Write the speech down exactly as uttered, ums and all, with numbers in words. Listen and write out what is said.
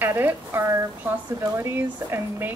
Edit our possibilities and make